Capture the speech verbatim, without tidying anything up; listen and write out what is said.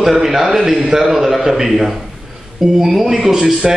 Terminale all'interno della cabina, un unico sistema.